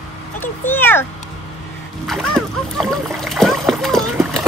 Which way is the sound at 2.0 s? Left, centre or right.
Centre.